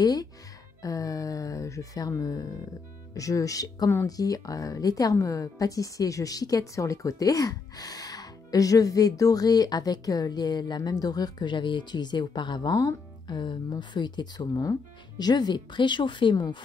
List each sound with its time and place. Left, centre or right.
0.0 s speech: left
13.4 s speech: left